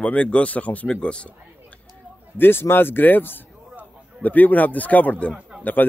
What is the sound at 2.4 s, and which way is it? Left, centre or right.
A man's voice, left.